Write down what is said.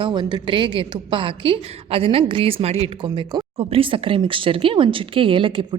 ಒಂದು ಟ್ರೇಗೆ ತುಪ್ಪ ಹಾಕಿ ಅದನ್ನು ಗ್ರೀಸ್ ಮಾಡಿ ಇಟ್ಕೊಬೇಕು. ಕೊಬ್ಬರಿ ಸಕ್ಕರೆ ಮಿಕ್ಸ್ಚರ್ಗೆ ಒಂದು ಚಿಟಿಕೆ ಏಲಕ್ಕಿ ಪುಡಿ.